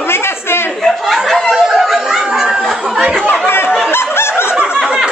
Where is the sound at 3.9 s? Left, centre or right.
Left.